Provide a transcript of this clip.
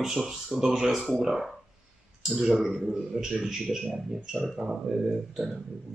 Wszystko dobrze współgrało. Dużo różnych rzeczy. Dzisiaj też miałem, nie, wczoraj pana pytania.